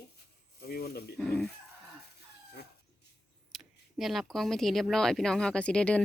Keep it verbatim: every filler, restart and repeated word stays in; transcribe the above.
เขามีวันดำบิ อืม ได้รับของไปที่เรียบร้อยพี่น้องเฮาก็สิได้เดิน